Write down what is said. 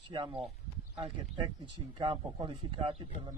Siamo anche tecnici in campo qualificati per la